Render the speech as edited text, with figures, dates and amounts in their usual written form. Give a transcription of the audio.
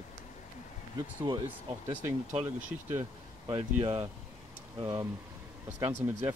Glückstour ist auch deswegen eine tolle Geschichte, weil wir das Ganze mit sehr